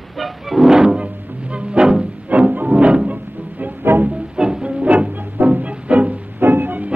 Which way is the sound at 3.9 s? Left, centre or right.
Right.